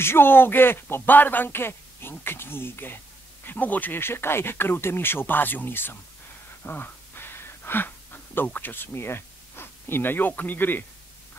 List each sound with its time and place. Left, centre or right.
0.0 s speech: left
6.6 s a sound: left
8.5 s speech: left